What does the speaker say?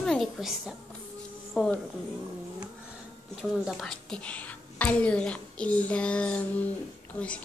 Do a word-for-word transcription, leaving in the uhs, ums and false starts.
Di questa formina, mettiamolo da parte. Allora, il, come si